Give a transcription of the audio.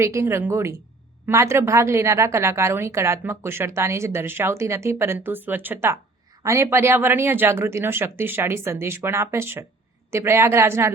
Breaking rangoli માત્ર ભાગ લેનારા કલાકારોની કલાત્મક કુશળતાને જ દર્શાવતી નથી, પરંતુ સ્વચ્છતા અને પર્યાવરણીય જાગૃતિનો શક્તિશાળી સંદેશ પણ આપે છે. તે પ્રયાગરાજના.